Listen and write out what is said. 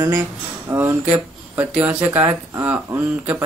उन्होंने उनके पतियों से कहा, उनके।